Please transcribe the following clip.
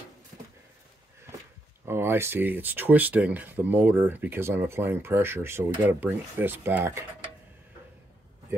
Oh, I see. It's twisting the motor because I'm applying pressure, so we got to bring this back.